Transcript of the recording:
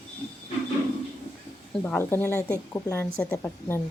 బాల్కనీలో అయితే ఎక్కువ ప్లాంట్స్ అయితే పెట్టనండి.